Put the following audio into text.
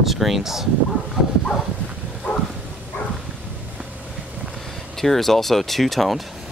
Screens. Interior is also two-toned.